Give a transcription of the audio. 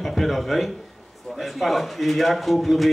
Papierowej. Pan Jakub Lubiejewski.